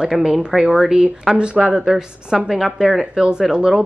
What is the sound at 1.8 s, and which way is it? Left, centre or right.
A woman's voice, centre.